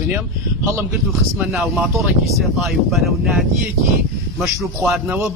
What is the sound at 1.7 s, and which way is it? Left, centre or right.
Speech, centre.